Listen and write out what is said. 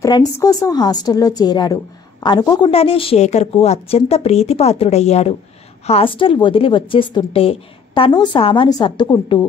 Friends కోసం హాస్టల్లో చేరాడు. అనుకోకుండానే శేఖర్కు అత్యంత ప్రీతిపాత్రుడయ్యాడు. హాస్టల్ వదిలి వచ్చేస్తుంటే తను సామాను సర్దుకుంటూ.